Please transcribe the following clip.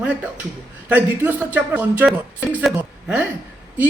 একটা শুভ। তাই দ্বিতীয় স্থান হচ্ছে আপনার সঞ্চয় ঘর, সেভিংসের ঘর, হ্যাঁ।